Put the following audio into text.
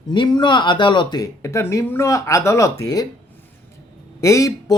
নিম্ন আদালতে, এটা নিম্ন আদালতে এই।